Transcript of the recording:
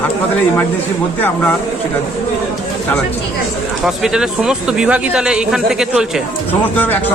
হাসপাতালে ইমার্জেন্সির মধ্যে আমরা সেটা চালাচ্ছি। হসপিটালের সমস্ত বিভাগই তাহলে এখান থেকে চলছে? সমস্ত।